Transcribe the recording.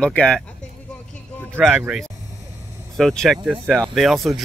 Look at the drag race. So check this out. They also